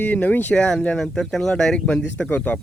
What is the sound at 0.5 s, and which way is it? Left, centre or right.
Speech, centre.